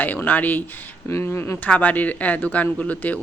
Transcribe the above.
ওনার এই খাবারের দোকানগুলোতে।